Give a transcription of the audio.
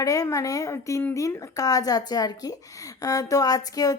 মানে 3 দিন কাজ আছে আর কি। তো আজকে।